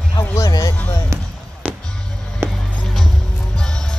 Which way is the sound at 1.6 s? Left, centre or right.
Right.